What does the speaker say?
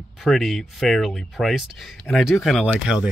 Pretty fairly priced. And I do kind of like how they